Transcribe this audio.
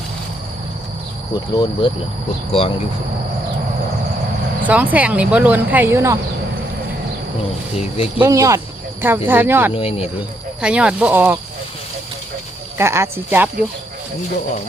ขุดโลนเบิดเหรอขุดกองอยู่ สองแสงนี่บ่ลนไข่อยู่เนาะ สิได้กิน เบิ่งยอด ถ้ายอด สิได้กินหน่วยนี่ดู ถ้ายอดบ่ออกก็อาจสิจับอยู่ มันบ่ออก